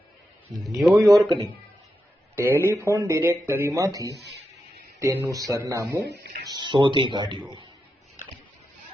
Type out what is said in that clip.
ન્યૂયોર્કની telephone ડિરેક્ટરીમાંથી તેનું સરનામું શોધી કાઢ્યું.